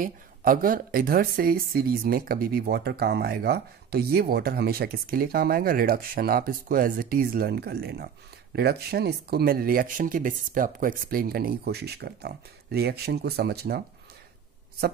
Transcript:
अगर इधर से इस सीरीज में कभी भी वाटर काम आएगा तो ये वाटर हमेशा किसके लिए काम आएगा, रिडक्शन। आप इसको as it is learn कर लेना, रिडक्शन। इसको मैं रिएक्शन के बेसिस पे आपको एक्सप्लेन करने की कोशिश करता हूँ, रिएक्शन को समझना। सब।